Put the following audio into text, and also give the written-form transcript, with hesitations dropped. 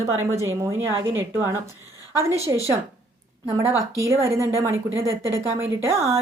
പറയുമ്പോൾ ജയമോഹിനി ആകെ നെട്ടുവാണ്. അതിനുശേഷം നമ്മുടെ വക്കീല് വരുന്നുണ്ട് മണിക്കുട്ടിനെ ദത്തെടുക്കാൻ വേണ്ടിയിട്ട്. ആ